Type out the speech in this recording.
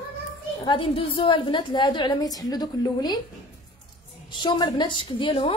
غادي ندوزو البنات لهادو على ما يتحلوا دوك الأولين. شوما البنات الشكل ديالهم.